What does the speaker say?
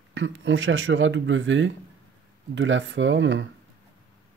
On cherchera W de la forme.